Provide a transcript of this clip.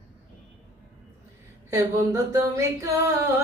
হে বন্ধু তুমি কই?